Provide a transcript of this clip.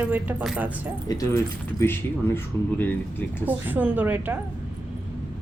ওয়েটটা কত আছে? এটার ওয়েট একটু বেশি, অনেক সুন্দর এই নেকলেসটা। খুব সুন্দর এটা।